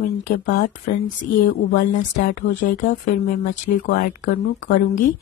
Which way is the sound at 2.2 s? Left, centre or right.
Left.